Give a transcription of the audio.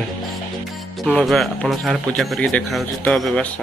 ମୁଁ ଏବେ ଆପଣଙ୍କ ସାଙ୍ଗରେ ପୂଜା କରିକି ଦେଖାହେଉଛି। ତ ଏବେ ବାସ୍।